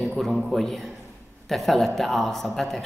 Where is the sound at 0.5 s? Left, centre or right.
Centre.